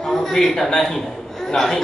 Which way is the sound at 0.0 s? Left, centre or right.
Centre.